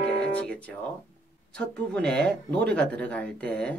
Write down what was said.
게 지겠죠. 첫 부분에 노래가 들어갈 때.